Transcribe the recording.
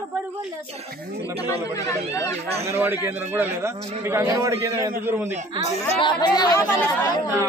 అంగన్వాడీ కేంద్రం కూడా లేదా? మీకు అంగన్వాడీ కేంద్రం ఎంత దూరం ఉంది?